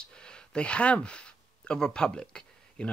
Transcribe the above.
They have a republic.